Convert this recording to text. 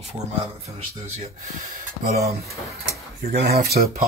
For them. I haven't finished those yet. But you're going to have to pop.